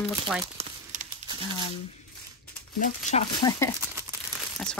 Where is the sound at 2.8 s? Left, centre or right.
Centre.